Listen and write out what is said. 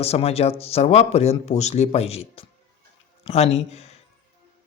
समाजात सर्वापर्यंत पोचले पाहिजेत आणि.